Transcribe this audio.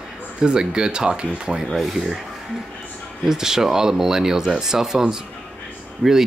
This is a good talking point right here. This is to show all the millennials that cell phones really